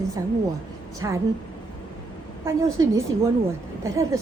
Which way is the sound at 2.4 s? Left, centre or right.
Centre.